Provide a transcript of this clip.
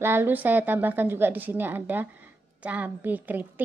Lalu saya tambahkan juga di sini ada cabai keriting.